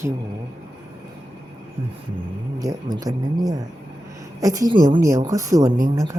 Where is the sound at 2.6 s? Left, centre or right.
Centre.